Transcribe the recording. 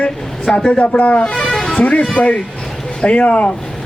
સાથે જ આપણા સુરેશભાઈ અહીંયા.